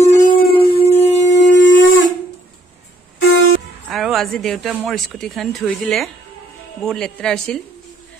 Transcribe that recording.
আৰু আজি দেউতাই মোৰ স্কুটিখন ধুই দিলে, বহুত লেতেৰা হৈছিল।